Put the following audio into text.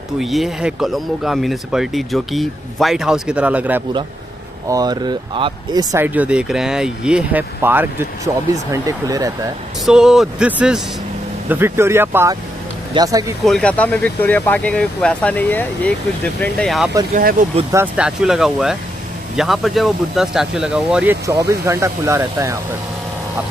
तो ये है कोलंबो का म्यूनिसिपैलिटी जो कि वाइट हाउस की तरह लग रहा है पूरा। और आप इस साइड जो देख रहे हैं ये है पार्क जो 24 घंटे खुले रहता है। So this is the Victoria Park. जैसा कि कोलकाता में विक्टोरिया पार्क है वैसा नहीं है, ये कुछ डिफरेंट है। यहाँ पर जो है वो बुद्धा स्टैचू लगा हुआ है, यहाँ पर जो है वो बुद्धा स्टैचू लगा हुआ है और ये 24 घंटा खुला रहता है यहाँ पर। आप।